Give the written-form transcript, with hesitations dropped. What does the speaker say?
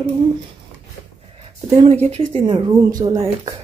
Room. But then I'm gonna get dressed in the room, so like.